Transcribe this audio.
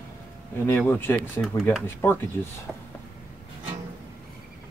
And then we'll check and see if we got any sparkages.